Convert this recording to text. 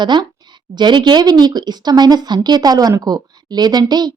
కదా. జరిగేవి నీకు ఇష్టమైన సంకేతాలు అనుకో, లేదంటే.